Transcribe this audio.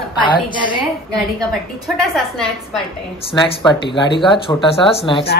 Party कर रहे हैं, गाड़ी का पार्टी, छोटा सा snacks party. Snacks party, गाड़ी का छोटा सा स्नैक्स।